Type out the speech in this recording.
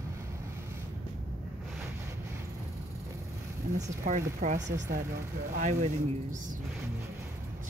And this is part of the process that I would use.